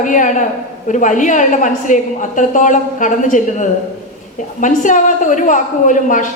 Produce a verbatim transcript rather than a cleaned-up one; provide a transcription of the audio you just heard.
കവിയാണ് ഒരു വലിയ ആളുടെ മനസ്സിലേക്കും അത്രത്തോളം കടന്നു ചെല്ലുന്നത്. മനസ്സിലാവാത്ത ഒരു വാക്കുപോലും മാഷ്.